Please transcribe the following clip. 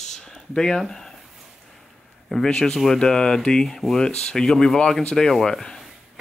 Dayon. Adventures with D Woods. Are you gonna be vlogging today or what?